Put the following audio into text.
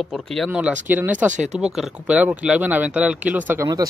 Porque ya no las quieren. Esta se tuvo que recuperar porque la iban a aventar al kilo. Esta camioneta.